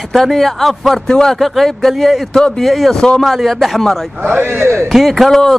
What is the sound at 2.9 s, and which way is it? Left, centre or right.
Speech, centre.